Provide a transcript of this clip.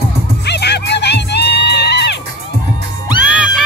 I love you, baby!